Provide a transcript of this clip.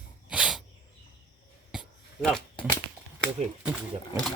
লাও।